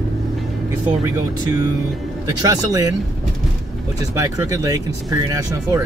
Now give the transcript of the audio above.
Before we go to the Trestle Inn, which is by Crooked Lake in Superior National Forest.